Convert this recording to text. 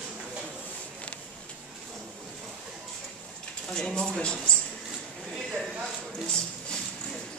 Are there any more questions? Yes.